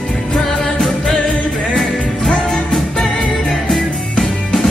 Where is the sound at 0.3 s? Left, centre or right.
Left.